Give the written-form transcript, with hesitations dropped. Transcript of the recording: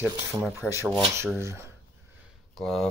Tips for my pressure washer, glove.